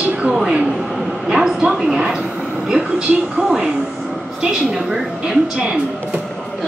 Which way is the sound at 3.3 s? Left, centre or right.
Centre.